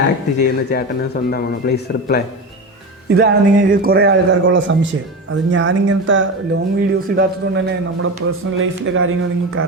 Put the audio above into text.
Act ചെയ്യുന്ന ചേട്ടന് സ്വന്തമാണോ? Please reply. ഇതാണ് നിങ്ങൾക്ക് കുറേ ആൾക്കാർക്കുള്ള സംശയം. അത് ഞാനിങ്ങനത്തെ ലോങ് വീഡിയോസ് ഇടാത്തത് കൊണ്ട് തന്നെ നമ്മുടെ പേഴ്സണൽ ലൈഫിലെ കാര്യങ്ങൾ നിങ്ങൾക്ക്.